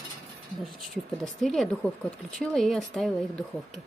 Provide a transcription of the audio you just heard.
Даже чуть-чуть подостыли, я духовку отключила и оставила их в духовке.